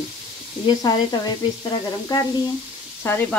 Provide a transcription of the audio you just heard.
ये सारे तवे पे इस तरह गर्म कर लिए सारे।